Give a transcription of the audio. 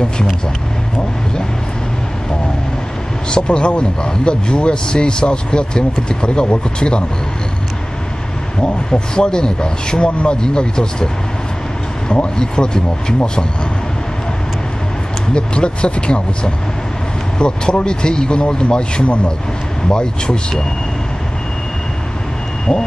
김영삼, 어? 그지? Support 하고 있는가? 그러니까 USA South Korea Democratic Party가 work together 하는 거예요, 이게. 어? 뭐 who are they니까 human right in God we trust. 어? Equality 뭐 big mouth 아니야. 근데 black trafficking 하고 있어. 그리고 totally they ignored my human right, my choice야. 어?